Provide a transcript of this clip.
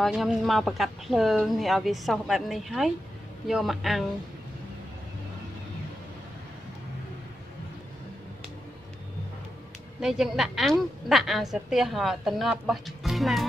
ខ្ញុំមកបង្កាត់ភ្លើងនេះឲ្យវាសុសបែបនេះហើយយកមកអាំងនេះយើងដាក់អាំងដាក់អាសទះតំណប់របស់ឆ្នាំង។